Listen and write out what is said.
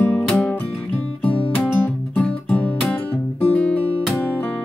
(no speech)